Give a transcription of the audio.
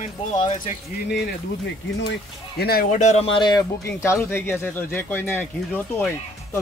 બહુ આવે છે ઘીની ને દૂધની. ઘીનું એના ઓર્ડર અમારે બુકિંગ ચાલુ થઈ ગયા છે, તો જે કોઈને ઘી જોતું હોય તો.